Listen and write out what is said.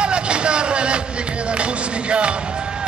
Alla chitarra elettrica ed acustica.